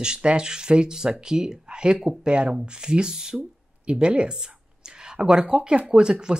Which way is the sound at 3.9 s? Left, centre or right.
Right.